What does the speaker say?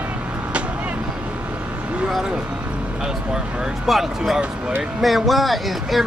You out of? Out of Spartanburg. Spartanburg. About 2 hours away. Man, why is every